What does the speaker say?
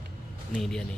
Nih dia nih.